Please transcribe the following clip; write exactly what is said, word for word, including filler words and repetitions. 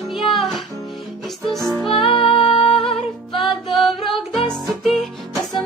Ja istu stvar, pa dobro, gde si ti? Da sam.